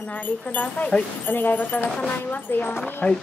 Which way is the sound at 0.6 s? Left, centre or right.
Left.